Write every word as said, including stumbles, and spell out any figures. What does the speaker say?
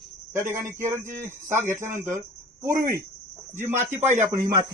त्या ठिकाणी केरनची साथ घेतल्यानंतर पूर्वी जी माती पाहिली आपण, ही माती.